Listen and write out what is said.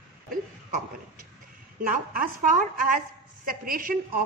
Component. Now, as far as separation of